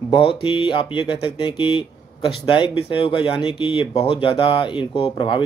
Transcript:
बहुत ही आप ये कह सकते हैं कि कष्टदायक विषय होगा, यानी कि ये बहुत ज़्यादा इनको प्रभावित।